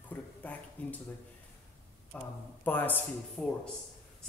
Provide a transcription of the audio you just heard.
Put it back into the biosphere for us.